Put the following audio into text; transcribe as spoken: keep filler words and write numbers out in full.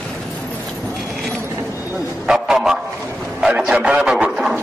తప్పమ్మా, అది చెంపదెబ్బ గుర్తు.